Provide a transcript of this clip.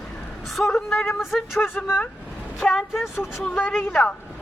Sorunlarımızın çözümü kentin suçlularıyla.